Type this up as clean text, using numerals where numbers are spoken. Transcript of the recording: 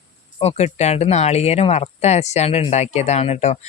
ഒക്കെ ഇട്ടാണ്ട് നാളികേരം വറുത്തരച്ചാണ്ട് ഉണ്ടാക്കിയതാണ് കേട്ടോ.